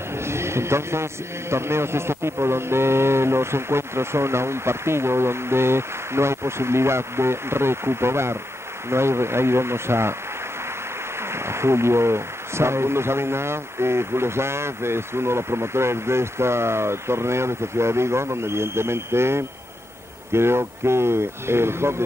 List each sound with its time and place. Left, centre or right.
0.2 s a sound: right
1.5 s speech: right
11.3 s speech: right